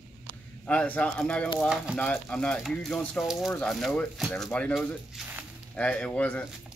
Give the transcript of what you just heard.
So I'm not gonna lie, I'm not huge on Star Wars. I know it because everybody knows it. It wasn't.